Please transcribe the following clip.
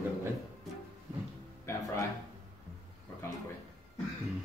We're gonna win. Ben Fry, we're coming for you.